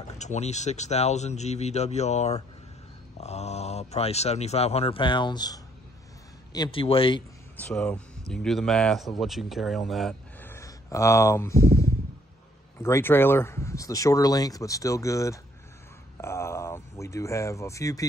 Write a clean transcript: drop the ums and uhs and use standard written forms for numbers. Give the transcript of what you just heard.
26,000 GVWR, probably 7,500 pounds empty weight. So you can do the math of what you can carry on that. Great trailer. It's the shorter length, but still good. We do have a few